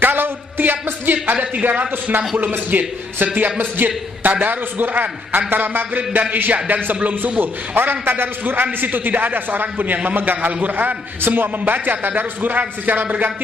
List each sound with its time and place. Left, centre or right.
0.0 s a sound: right
1.7 s a man's voice: right
5.5 s music: right
6.3 s a man's voice: right
8.8 s a man's voice: right